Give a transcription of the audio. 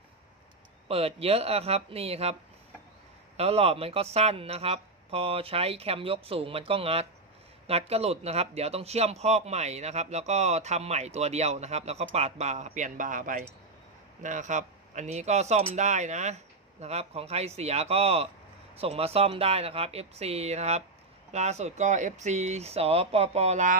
เปิดเยอะอะครับนี่ครับ แล้วหลอดมันก็สั้นนะครับ พอใช้แคมยกสูงมันก็งัด งัดก็หลุดนะครับ เดี๋ยวต้องเชื่อมพอกใหม่นะครับ แล้วก็ทำใหม่ตัวเดียวนะครับ แล้วก็ปาดบาร์เปลี่ยนบาร์ไป นะครับ อันนี้ก็ซ่อมได้นะครับ ของใครเสียก็ ส่งมาซ่อมได้นะครับ FC นะครับ ล่าสุดก็ FC สปปลา